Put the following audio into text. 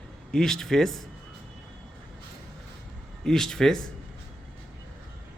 East face, east face.